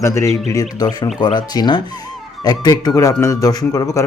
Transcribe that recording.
আপনাদের এই ভিডিওতে দর্শন করাচ্ছি না, একটু একটু করে আপনাদের দর্শন করাবো, কারণ।